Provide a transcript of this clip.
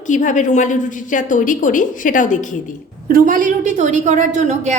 কিভাবে রুমালি রুটিটা তৈরি করি সেটাও দেখিয়ে দিই। রুমালি রুটি তৈরি করার জন্য।